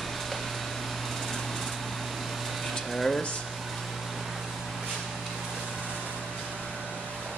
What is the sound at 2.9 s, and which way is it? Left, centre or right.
Speech, centre.